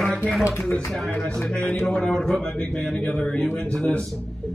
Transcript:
I came up to this guy and I said, man, you know what? I want to put my big band together. Are you into this?